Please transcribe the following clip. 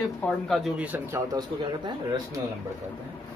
Form का जो भी संख्या होता है उसको क्या कहते हैं, रैशनल नंबर कहते हैं।